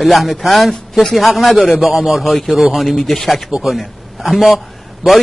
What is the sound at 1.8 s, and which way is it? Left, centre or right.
A man's voice, centre.